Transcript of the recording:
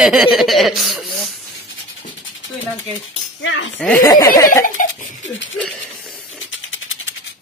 Tui nang ke.